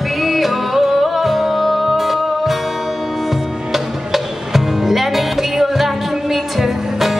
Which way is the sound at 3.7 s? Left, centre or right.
Centre.